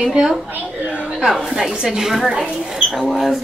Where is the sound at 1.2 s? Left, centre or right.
Centre.